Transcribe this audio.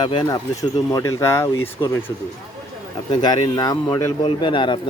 যাবেন, আপনি শুধু মডেলটা ইউজ করবেন, শুধু আপনি গাড়ির নাম মডেল বলবেন আর আপনার।